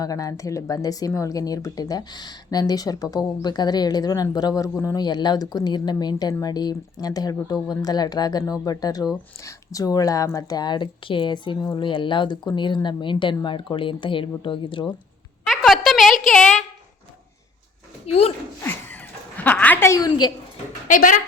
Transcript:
ಆಗೋಣ ಅಂತ ಹೇಳಿ ಬಂದೆ. ಸೀಮೆ ಹುಲ್ಗೆ ನೀರು ಬಿಟ್ಟಿದ್ದೆ. ನಂದೀಶ್ವರ್ ಪಾಪ ಹೋಗ್ಬೇಕಾದ್ರೆ ಹೇಳಿದರು, ನಾನು ಬರೋವರೆಗೂ ಎಲ್ಲದಕ್ಕೂ ನೀರನ್ನ ಮೇಂಟೈನ್ ಮಾಡಿ ಅಂತ ಹೇಳ್ಬಿಟ್ಟು. ಒಂದಲ್ಲ ಡ್ರಾಗನ್ನು, ಬಟರು, ಜೋಳ ಮತ್ತು ಅಡಿಕೆ, ಸೀಮೆ ಹುಲ್ಲು ಎಲ್ಲದಕ್ಕೂ ನೀರನ್ನು ಮೇಂಟೈನ್ ಮಾಡ್ಕೊಳ್ಳಿ ಅಂತ ಹೇಳ್ಬಿಟ್ಟು ಹೋಗಿದ್ರು. ಕೊತ್ತ ಮೇಲ್ಕೆ ಇವನ್ ಆಟ ಇವನ್ಗೆ. ಏಯ್ ಬರ.